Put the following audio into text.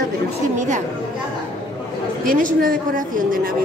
Pero es que mira, tienes una decoración de Navidad.